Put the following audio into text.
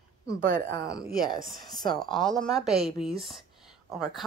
But yes, so all of my babies are